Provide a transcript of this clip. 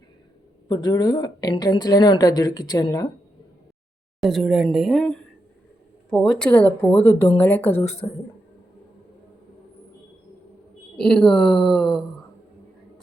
ఇప్పుడు చూడు, ఎంట్రన్స్లోనే ఉంటుంది చూడు కిచెన్లో. చూడండి, పోవచ్చు కదా, పోదు, దొంగ లెక్క చూస్తుంది. ఇగో.